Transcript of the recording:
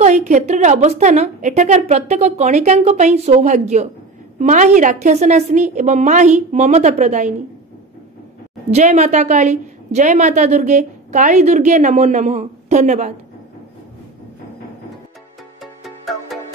ଏହି କ୍ଷେତ୍ରର ଅବସ୍ଥାନ ଏଠାକାର ପ୍ରତ୍ୟେକ କଣିକାଙ୍କ ପାଇଁ ସୌଭାଗ୍ୟ। ମା ହିଁ ରାକ୍ଷସନାଶିନୀ ଏବଂ ମା ହିଁ ମମତା ପ୍ରଦାୟିନୀ। ଜୟ ମାତା କାଳୀ, ଜୟ ମାତା ଦୁର୍ଗେ, କାଳୀ ଦୁର୍ଗେ ନମୋ ନମଃ। ଧନ୍ୟବାଦ।